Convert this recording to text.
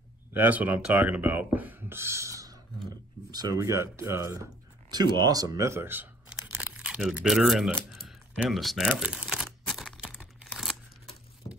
That's what I'm talking about. So we got two awesome mythics. The bitter and the snappy.